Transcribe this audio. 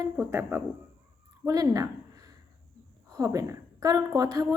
প্রতাপবাবু। বললেন, না, হবে না, কারণ কথা।